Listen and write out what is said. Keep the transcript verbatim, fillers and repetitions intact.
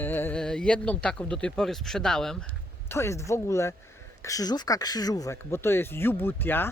Jedną taką do tej pory sprzedałem. To jest w ogóle krzyżówka krzyżówek, bo to jest Jubutia.